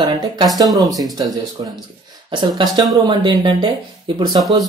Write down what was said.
అంటే custom Rome's install చేసుకోవడానికి. అసలు కస్టమ్ రోమ్ అంటే ఏంటంటే, ఇప్పుడు సపోజ్